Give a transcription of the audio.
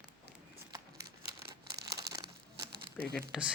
প্যাকেটটা।